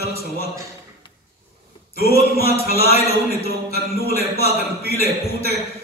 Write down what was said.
Kal chho a. Tun hma thalai lo ni tawh kan nu leh pa, kan pi leh pu te.